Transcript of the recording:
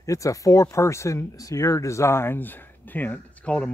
It's a four-person Sierra Designs tent. It's called a